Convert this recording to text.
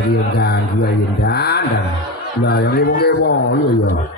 Yo ganggu ayo dan. Lah yang ngewo-ngewo yo ya.